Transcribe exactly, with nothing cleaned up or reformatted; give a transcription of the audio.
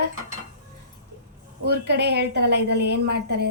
ಊರ ಕಡೆ ಹೇಳ್ತಾರಲ್ಲ, ಇದರಲ್ಲಿ ಏನು ಮಾಡ್ತಾರೆ.